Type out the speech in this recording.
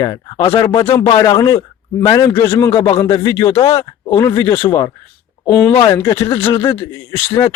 Azərbaycan bayrağını mənim gözümün qabağında videoda, onun videosu var. Onlayn götürdü, cırdı üstünə.